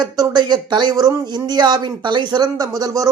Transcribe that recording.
தலைவரும் இந்தியாவின் தலை சிறந்த முதல்வரும்.